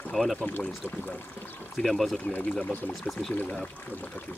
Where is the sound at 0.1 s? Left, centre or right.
Centre.